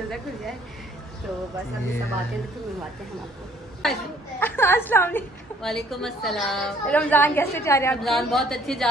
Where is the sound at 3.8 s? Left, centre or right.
Centre.